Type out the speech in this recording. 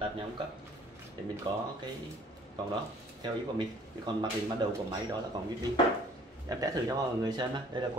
Đặt nhà cung cấp để mình có cái cổng đó theo ý của mình. Thì còn mặc định ban đầu của máy đó là cổng USB. Em test thử cho mọi người xem. Đây là.